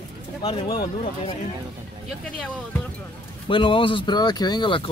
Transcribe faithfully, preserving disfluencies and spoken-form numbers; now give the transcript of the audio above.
Un par de huevos duros tiene ahí. Yo quería huevos duros, pero no. Bueno, vamos a esperar a que venga la